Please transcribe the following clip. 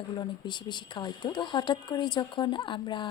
অনেক বেশি বেশি খাওয়াইতো। তো হঠাৎ করে যখন আমরা